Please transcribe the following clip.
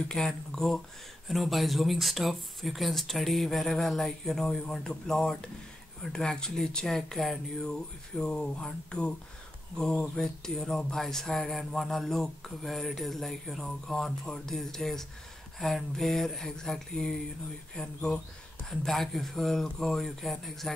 You can go, by zooming stuff, you can study wherever, like, you want to plot, you want to actually check, and if you want to go with, buy side and wanna look where it is, like, gone for these days and where exactly, you can go and back. If you will go, you can exactly.